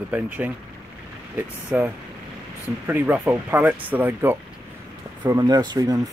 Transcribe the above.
The benching. It's some pretty rough old pallets that I got from a nurseryman